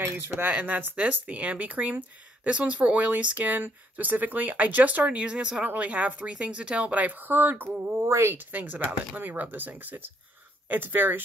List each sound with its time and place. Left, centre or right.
0.5 s speech: right
5.2 s speech: centre
5.6 s speech: right
8.5 s speech: right